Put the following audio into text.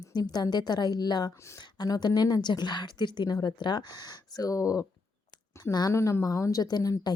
ನಿಮ್ಮ ತಂದೆ ಥರ ಇಲ್ಲ ಅನ್ನೋದನ್ನೇ ನಾನು ಜಗಳ ಆಡ್ತಿರ್ತೀನಿ ಅವ್ರ ಹತ್ರ. ಸೊ ನಾನು ನಮ್ಮ ಮಾವನ ಜೊತೆ ನನ್ನ ಟೈಮ್.